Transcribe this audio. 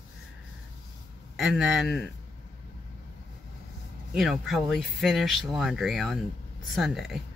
And then, you know, probably finish the laundry on Sunday.